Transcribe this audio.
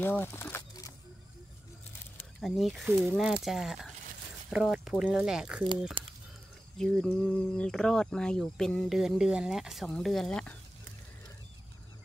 ยอด อันนี้คือน่าจะ รอดพ้นแล้วแหละ คือ ยืนรอดมาอยู่เป็นเดือนเดือนแล้ว2 เดือนแล้ว